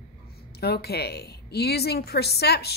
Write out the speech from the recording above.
Okay, using perception.